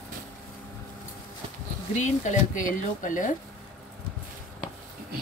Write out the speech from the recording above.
Green கலருக்கு yellow colour.